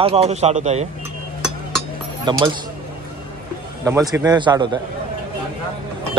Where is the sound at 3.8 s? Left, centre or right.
Centre.